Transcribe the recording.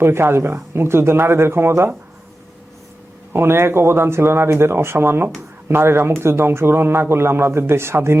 পরীক্ষা আসবে না। মুক্তিযুদ্ধে নারীদের ক্ষমতা অনেক অবদান ছিল নারীদের, অসামান্য। নারীরা মুক্তিযুদ্ধে অংশগ্রহণ না করলে আমাদের দেশ স্বাধীন।